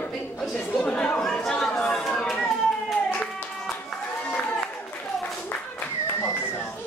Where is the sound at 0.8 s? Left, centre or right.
Centre.